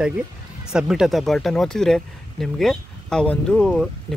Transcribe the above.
ಆಗಿ ಸಬ್ಮಿಟ್ ಅಂತ ಬಟನ್ ಒತ್ತಿದರೆ ನಿಮಗೆ ಆ ಒಂದು.